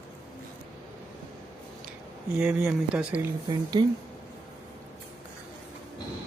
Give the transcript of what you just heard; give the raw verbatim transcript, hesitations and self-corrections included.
ये भी अमिता शेरगिल की पेंटिंग।